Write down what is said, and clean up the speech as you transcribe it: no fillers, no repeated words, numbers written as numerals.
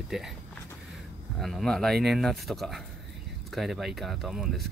て、まあ来年夏とか使えればいいかなとは思うんです。